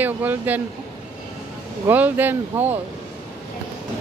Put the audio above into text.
Golden Hall.